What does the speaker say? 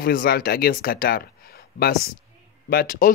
Result against Qatar, but.